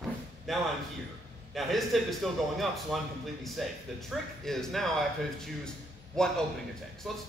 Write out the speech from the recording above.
Now I'm here. Now his tip is still going up, so I'm completely safe. The trick is now I have to choose what opening to take. So let's